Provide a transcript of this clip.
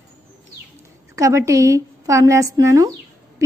కాబట్టి ఫార్ములా వేస్తున్నాను.